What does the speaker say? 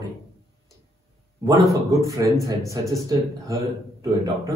One of her good friends had suggested her to a doctor.